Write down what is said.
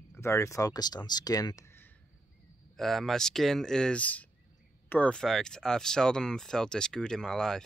Very focused on skin. My skin is perfect. I've seldom felt this good in my life.